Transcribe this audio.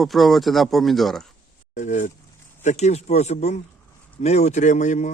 Попробувати на помідорах. Таким способом ми отримуємо.